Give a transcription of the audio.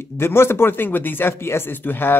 The most important thing with these FPS is to have